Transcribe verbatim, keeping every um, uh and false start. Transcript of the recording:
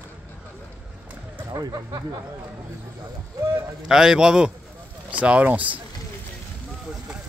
Ah oui, il va le doubler. Allez, bravo. Ça relance.